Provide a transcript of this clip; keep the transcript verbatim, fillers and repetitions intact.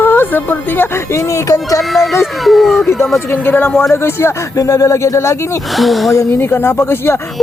Sepertinya ini ikan canai guys. Wah, kita masukin ke dalam wadah guys ya. Dan ada lagi, ada lagi nih. Wah, yang ini ikan apa guys ya?